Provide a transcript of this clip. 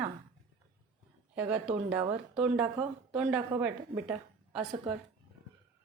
हे बघा तोंडावर, तोंड दाखव, तोंड दाखव बेटा, बेटा असं कर.